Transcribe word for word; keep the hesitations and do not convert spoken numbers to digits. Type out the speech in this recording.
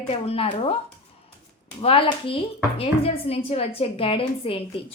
అయితే ఉన్నారో వాళ్ళకి ఏంజల్స్ నుంచి వచ్చే గైడెన్స్ ఏంటి?